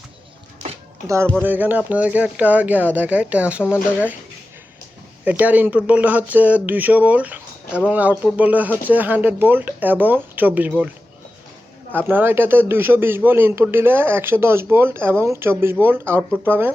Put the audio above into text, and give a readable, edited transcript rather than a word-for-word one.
তারপরে এখানে আপনাদেরকে একটা দেখাই, ট্রান্সফরমার দেখাই। এটার ইনপুট ভোল্ট হচ্ছে 200 ভোল্ট এবং আউটপুট ভোল্ট হচ্ছে 100 ভোল্ট এবং 24 ভোল্ট। আপনারা এটাতে 220 ভোল্ট ইনপুট দিলে 110 ভোল্ট এবং 24 ভোল্ট আউটপুট পাবেন।